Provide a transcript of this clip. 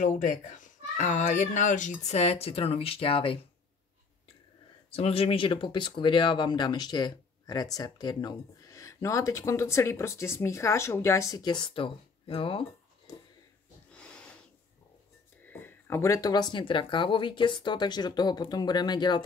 Žloudek a jedna lžíce citronové šťávy. Samozřejmě, že do popisku videa vám dám ještě recept jednou. No a teď to celý prostě smícháš a uděláš si těsto, jo. A bude to vlastně teda kávový těsto, takže do toho potom budeme dělat.